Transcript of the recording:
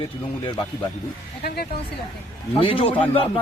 তৃণমূলের বাকি বাহিনী। এখানকার কাউন্সিলরকে মেজো তার নাম।